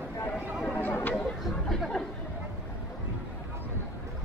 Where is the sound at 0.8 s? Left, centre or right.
Left.